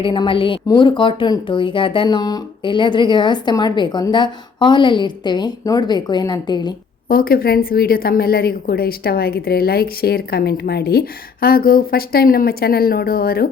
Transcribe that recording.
ನಮ್ಮಲ್ಲಿ 3 ಕಾಟ್ ಉಂಟು. ಈಗ ಅದನ್ನು ಎಲ್ಲಿಯಾದ್ರೂ ವ್ಯವಸ್ಥೆ ಮಾಡಬೇಕು. ಒಂದ ಹಾಲಲ್ಲಿ ಇರ್ತೇವೆ, ನೋಡಬೇಕು ಏನಂತೇಳಿ. Okay friends, video ತಮ್ಮೆಲ್ಲರಿಗೂ ಕೂಡ ಇಷ್ಟವಾಗಿದ್ದರೆ like, share, comment ಮಾಡಿ. ಹಾಗೂ ಫಸ್ಟ್ ಟೈಮ್ ನಮ್ಮ ಚಾನಲ್ ನೋಡುವವರು.